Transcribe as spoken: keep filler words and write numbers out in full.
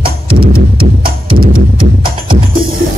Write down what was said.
(no speech)